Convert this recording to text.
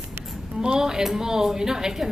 More and more, I can.